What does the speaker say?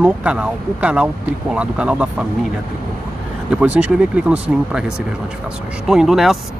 No canal, o canal Tricolado, o canal da família Tricolor. Depois de se inscrever, clica no sininho para receber as notificações. Tô indo nessa.